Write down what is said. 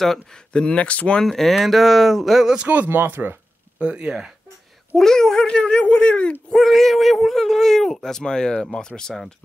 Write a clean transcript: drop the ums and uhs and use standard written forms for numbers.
Out the next one, and let's go with Mothra. Yeah. That's my Mothra sound.